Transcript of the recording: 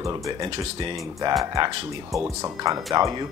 A little bit interesting, that actually hold some kind of value.